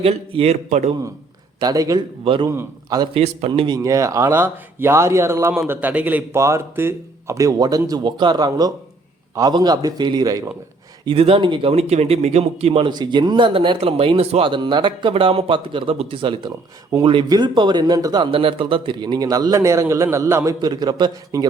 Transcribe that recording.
ஏற்படும், தடைகள் வரும், அதை ஃபேஸ் பண்ணுவீங்க. ஆனால் யார் யாரெல்லாம் அந்த தடைகளை பார்த்து அப்படியே உடஞ்சி உக்காடுறாங்களோ அவங்க அப்படியே ஃபெயிலியர் ஆயிடுவாங்க. இதுதான் நீங்கள் கவனிக்க வேண்டிய மிக முக்கியமான விஷயம். என்ன அந்த நேரத்தில் மைனஸோ அதை நடக்க விடாமல் பார்த்துக்கிறதா புத்திசாலித்தனம். உங்களுடைய will power என்னன்றது அந்த நேரத்தில் தான் தெரியும். நீங்கள் நல்ல நேரங்களில் நல்ல அமைப்பு இருக்கிறப்ப நீங்கள்